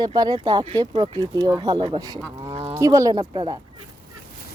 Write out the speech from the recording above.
পারে তাকে প্রকৃতিও ভালোবাসে। কি বলেন আপনারা?